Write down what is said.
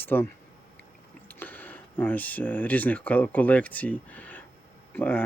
Ось, різних колекцій.